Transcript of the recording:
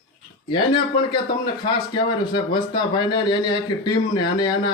એને પણ કે તમને ખાસ કહેવાનું છે કે વસ્તાભાઈને અને એની આખી ટીમને અને એના.